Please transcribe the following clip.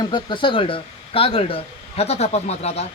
नेमकं कसं घडलं, का घडलं, ह्याचा तपास मात्र आता.